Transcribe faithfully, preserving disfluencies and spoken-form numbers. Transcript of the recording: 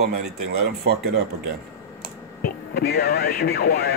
Him anything. Let him fuck it up again. Yeah, all right, I should be quiet.